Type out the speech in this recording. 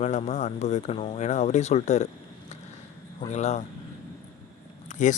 மேலே நம்ம அன்பு வைக்கணும். ஏன்னா அவரே சொல்லிட்டாரு. ஓகேங்களா?